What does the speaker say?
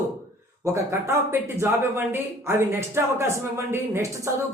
ఒక cut off పెట్టి job ఇవ్వండి, అవి నెక్స్ట్ అవకాశం ఇవ్వండి, నెక్స్ట్ చదువు.